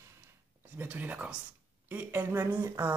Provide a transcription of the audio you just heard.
C'est bientôt les vacances. Et elle m'a mis un